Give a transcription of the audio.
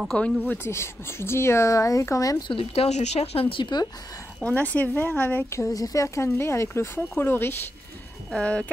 Encore une nouveauté. Je me suis dit, allez quand même, parce que depuis tout à l'heure, je cherche un petit peu. On a ces verres avec ces verres cannelés avec le fond coloré.